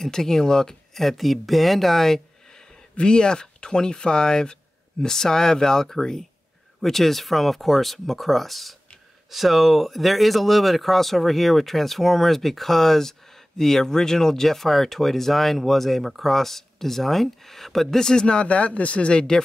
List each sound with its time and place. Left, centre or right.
0.0 s speech: centre
18.2 s a man's voice: left